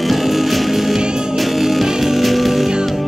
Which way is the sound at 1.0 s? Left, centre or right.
Right.